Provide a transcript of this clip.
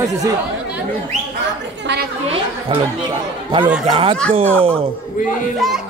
Sí, sí. ¿Para qué? Para los gatos.